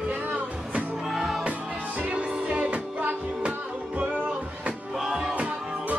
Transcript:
Down. And she was steady rocking my world.